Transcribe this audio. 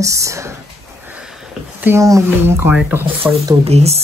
Ito yung magiging kwarto ko for 2 days.